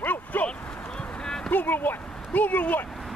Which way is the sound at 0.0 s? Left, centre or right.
Left.